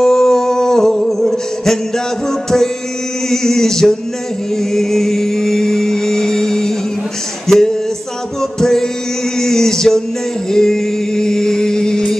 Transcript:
And I will praise your name. Yes, I will praise your name.